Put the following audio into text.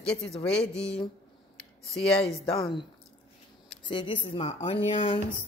Get it ready. Suya is done. See, this is my onions.